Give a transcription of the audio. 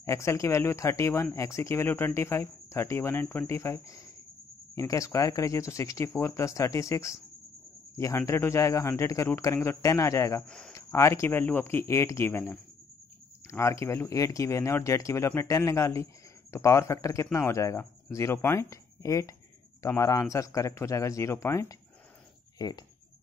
XL की value 31, XC की value 25, 31 and 25, इनका स्क्वायर कर लीजिए तो 64 प्लस 36 ये 100 हो जाएगा। 100 का रूट करेंगे तो 10 आ जाएगा। आर की वैल्यू आपकी 8 गिवन है, आर की वैल्यू 8 गिवन है और जेड की वैल्यू आपने 10 निकाल ली, तो पावर फैक्टर कितना हो जाएगा 0.8। तो हमारा आंसर करेक्ट हो जाएगा 0.8।